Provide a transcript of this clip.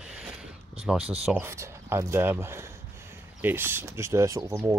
It's nice and soft, and it's just a sort of a more